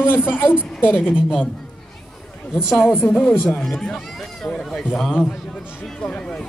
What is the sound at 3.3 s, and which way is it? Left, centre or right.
Speech, left.